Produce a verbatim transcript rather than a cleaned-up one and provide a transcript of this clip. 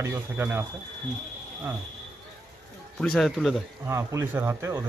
গাড়িও সেখানে আসে। হ্যাঁ, পুলিশ হাতে তুলে দেয়। হ্যাঁ, পুলিশের হাতে ওদের।